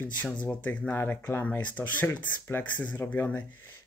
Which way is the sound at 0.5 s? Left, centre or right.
Centre.